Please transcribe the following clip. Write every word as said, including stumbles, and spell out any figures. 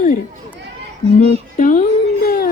મોટા ઉંદર.